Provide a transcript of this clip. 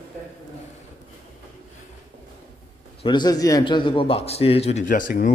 So this is the entrance to go backstage with the dressing room.